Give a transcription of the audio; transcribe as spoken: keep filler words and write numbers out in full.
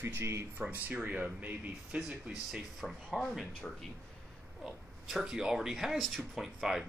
Refugee from Syria may be physically safe from harm in Turkey. Well, Turkey already has two point five.